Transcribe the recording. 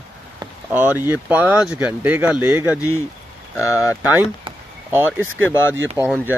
और ये 5 घंटे का लेगा जी टाइम, और इसके बाद ये पहुंच जाए।